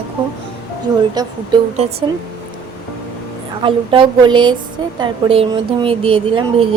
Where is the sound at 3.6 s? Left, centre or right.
Centre.